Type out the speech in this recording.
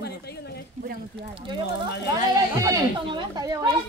Yo llevo 2. 190 llevo yo.